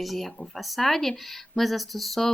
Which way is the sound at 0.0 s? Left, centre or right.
Centre.